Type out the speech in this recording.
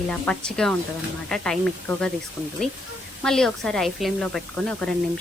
ఇలా పచ్చిగా ఉంటుంది అనమాట, టైం ఎక్కువగా తీసుకుంటుంది. మళ్ళీ ఒకసారి హై ఫ్లేమ్లో పెట్టుకొని ఒక 2 నిమిషాలు.